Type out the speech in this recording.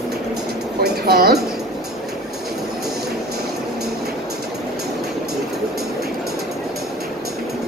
Point hard.